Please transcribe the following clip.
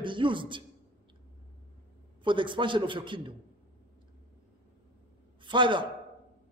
Be used for the expansion of your kingdom. Father,